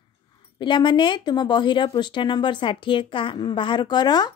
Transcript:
ପିଲାମାନେ, ତୁମ ବହିର ପୃଷ୍ଠା ନମ୍ବର 60 ବାହାର କର।